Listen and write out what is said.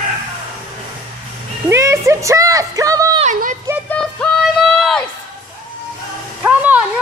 Knees to chest, come on, let's get those climbers! Come on, you're